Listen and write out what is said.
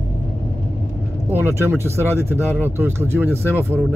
Ono na čemu će se raditi, naravno, to je usklađivanje semafora u